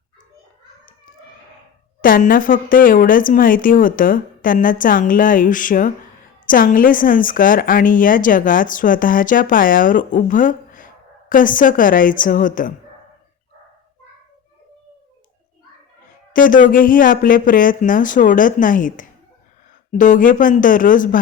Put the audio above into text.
त्यांना फक्त एवढंच माहिती होतं, त्यांना चांगलं आयुष्य, चांगले संस्कार आणि या जगात स्वतःच्या पायावर उभं कसं करायचं होतं. ते दोघेही आपले प्रयत्न सोडत नाहीत. दोघे पण दररोज.